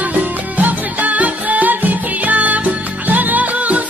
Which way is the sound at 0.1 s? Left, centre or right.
Right.